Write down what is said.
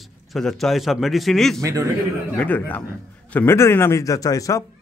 So the choice of medicine is Medorrhinum. So Medorrhinum is the choice of.